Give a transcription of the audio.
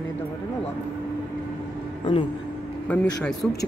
Давати, ну ладно. А ну, помешай супчик.